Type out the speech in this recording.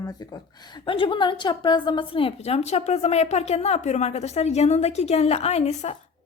Homozigot. Önce bunların çaprazlamasını yapacağım. Çaprazlama yaparken ne yapıyorum arkadaşlar? Yanındaki genle aynıysa